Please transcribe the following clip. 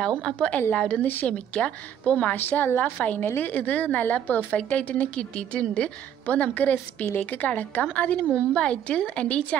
അപ്പോൾ എല്ലാവരും ഒന്ന് ക്ഷമിക്കുക. അപ്പോൾ മാഷാ അല്ലാ ഫൈനൽ ഇത് നല്ല പെർഫെക്റ്റ് ആയിട്ട് തന്നെ കിട്ടിയിട്ടുണ്ട്. അപ്പോൾ നമുക്ക് റെസിപ്പിയിലേക്ക് കടക്കാം. അതിന് മുമ്പായിട്ട് എന്റെ ഈ